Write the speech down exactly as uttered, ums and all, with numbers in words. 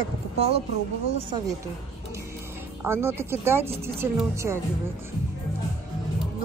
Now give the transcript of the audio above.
Я покупала, пробовала, советую. Оно таки, да, действительно утягивает.